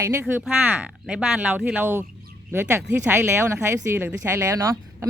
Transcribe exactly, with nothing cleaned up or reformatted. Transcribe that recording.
นี่คือผ้าในบ้านเราที่เราเหลือจากที่ใช้แล้วนะคะ FC เหลือที่ใช้แล้วเนาะ.